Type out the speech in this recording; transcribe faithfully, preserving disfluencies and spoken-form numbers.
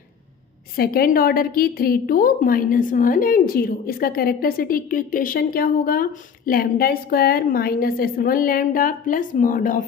Second order की three two minus one and zero. इसका characteristic equation क्या होगा? Lambda square minus S one lambda plus mod of।